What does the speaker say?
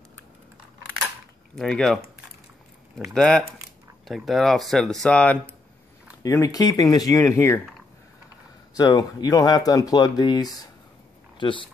There you go. There's that. Take that off, set it aside. You're going to be keeping this unit here. So you don't have to unplug these. Just